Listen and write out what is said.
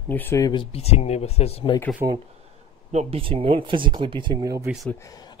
Nyusui was beating me with his microphone. Not beating me, not physically beating me, obviously.